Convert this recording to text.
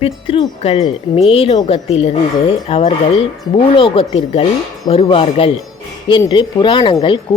பித்ருக்கள் மேலோகத்திலிருந்து அவர்கள் பூலோகத்திற்கள் வருவார்கள் என்று புராணங்கள்.